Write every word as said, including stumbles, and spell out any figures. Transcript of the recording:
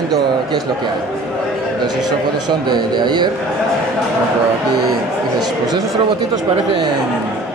Qué es lo que hay. Entonces esas fotos son de, de ayer. Por ejemplo, aquí dices, pues esos robotitos parecen.